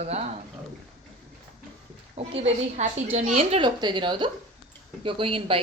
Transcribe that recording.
Okay baby, happy journey. ಏನ್ರಲ್ಲಿ ಹೋಗ್ತಾ ಇದ್ದೀರಾ? ಹೌದು, you going in bike.